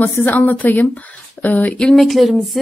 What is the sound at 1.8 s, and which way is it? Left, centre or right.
Speech, centre.